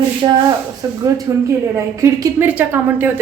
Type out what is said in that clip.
मिरच्या सगळं ठेवून केलेलं आहे. खिडकीत मिरच्या का म्हणून ठेवते?